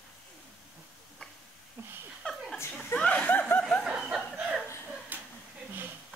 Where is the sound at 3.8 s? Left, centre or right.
Centre.